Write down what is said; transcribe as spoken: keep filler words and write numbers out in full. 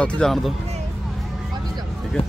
اوتھے جان دو، ٹھیک ہے۔